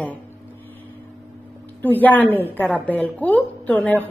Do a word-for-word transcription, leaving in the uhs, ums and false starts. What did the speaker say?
Του Γιάννη Καραμπέλκου, τον έχω.